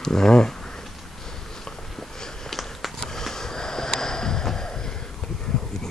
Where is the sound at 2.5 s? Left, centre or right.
Centre.